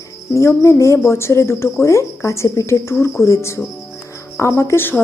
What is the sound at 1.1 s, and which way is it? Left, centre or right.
Speech, left.